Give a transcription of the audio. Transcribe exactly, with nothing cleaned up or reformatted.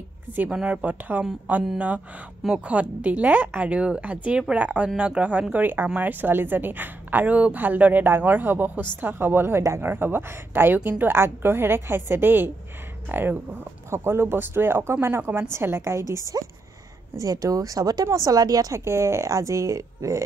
জীৱনৰ প্ৰথম অন্ন মুখত দিলে আৰু আজিৰ পৰা অন্ন গ্ৰহণ কৰি আমাৰ ছোৱালীজনী আৰু ভালদৰে ডাঙৰ হ'ব, সুস্থ সবল হৈ ডাঙৰ হ'ব। তাইও কিন্তু আগ্ৰহেৰে খাইছে দেই। আৰু সকলো বস্তুৱে অকণমান অকণমান চেলেকাই দিছে, যিহেতু চবতে মছলা দিয়া থাকে আজি।